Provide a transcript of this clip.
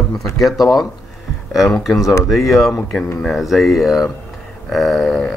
مفكات طبعا، ممكن زرادية، ممكن زي.